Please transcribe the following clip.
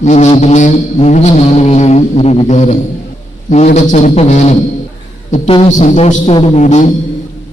ഈ നാട്ടിലെ മുഴുവൻ ആളുകളുടെയും ഒരു വികാരമാണ്. നിങ്ങളുടെ ചെറുപ്പകാലം ഏറ്റവും സന്തോഷത്തോടു കൂടി.